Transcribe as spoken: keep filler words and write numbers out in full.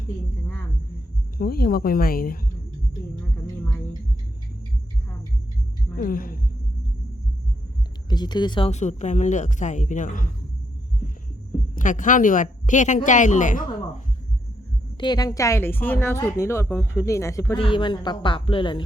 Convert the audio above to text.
ตีนก็งาม โอ้ยยังบักใหม่ๆเนี่ย ตีนมันก็มีไม้ คำไม้ อืม ก็สิถือซองสูตรไปมันเลือกใส่พี่น้อง หักข้าวดีว่าเททั้งใจเลยแหละ เททั้งใจเลยซี่เอาสูตรนี้โลดผมชุดนี้นะสิพอดีมันปรับๆเลยแหละนี่